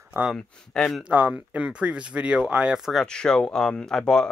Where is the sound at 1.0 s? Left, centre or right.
Right; by 3.1 s centre.